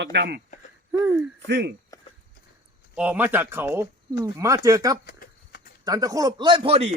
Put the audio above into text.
บักดำ ซึ่งออกมาจากเขา มาเจอกับ จันทโคลบเลยพอดี